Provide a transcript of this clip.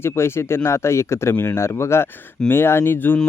पैसे त्यांना आता एकत्र मिळणार. बघा, मे आणि जून.